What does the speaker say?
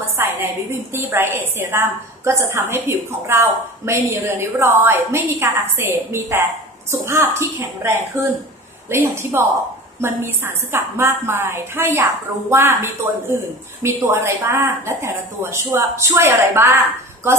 ใส่ในวิวิมตี้ Bright Age Serum ก็จะทำให้ผิวของเราไม่มีเรือนริ้วรอย ไม่มีการอักเสบ มีแต่สุขภาพที่แข็งแรงขึ้น และอย่างที่บอกมันมีสารสกัดมากมาย ถ้าอยากรู้ว่ามีตัวอื่นๆ มีตัวอะไรบ้าง และแต่ละตัวช่วยอะไรบ้าง ก็